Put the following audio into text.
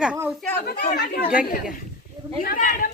घ्या की घ्या.